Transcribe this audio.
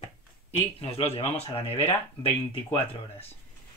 Y nos los llevamos a la nevera 24 horas.